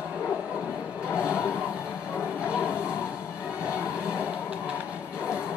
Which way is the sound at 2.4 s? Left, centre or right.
Centre.